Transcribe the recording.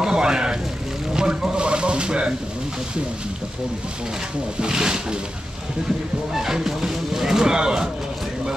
个卖啊，我个卖包过来。 20块20块，看无对。